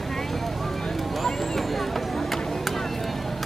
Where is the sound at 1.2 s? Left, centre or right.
Centre.